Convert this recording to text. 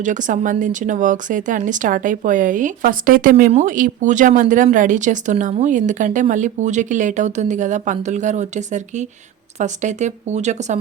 పూజకు సంబంధించిన వర్క్స్ అయితే అన్ని స్టార్ట్ అయిపోయాయి. ఫస్ట్ అయితే మేము ఈ పూజా మందిరం రెడీ చేస్తున్నాము. ఎందుకంటే మళ్ళీ పూజకి లేట్ అవుతుంది కదా పంతులు గారు వచ్చేసరికి. ఫస్ట్ అయితే పూజకు